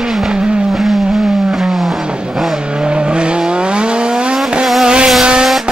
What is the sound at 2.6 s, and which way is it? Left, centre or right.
Vehicle, right.